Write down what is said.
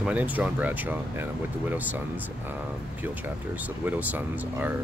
My name's John Bradshaw, and I'm with the Widow's Sons Peel chapter. So the Widow's Sons are